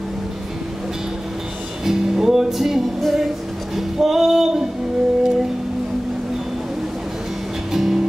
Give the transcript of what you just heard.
14 days pouring rain.